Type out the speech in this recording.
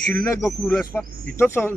Silnego królestwa i to, co